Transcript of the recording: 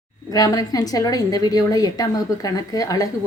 Grammar சேனலோட இந்த வீடியோவில் 8ஆம் வகுப்பு கணக்கு அலகு.